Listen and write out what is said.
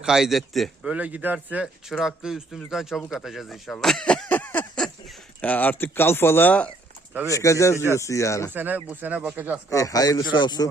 Kaydetti. Böyle giderse çıraklığı üstümüzden çabuk atacağız inşallah. Ya artık kalfalığa Tabii, geçeceğiz. çıkacağız diyorsun yani. Bu sene bakacağız. Kalfa mı, çırak mı? Hayırlısı olsun.